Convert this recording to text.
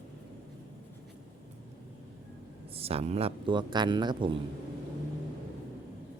สำหรับตัวกันนะครับผม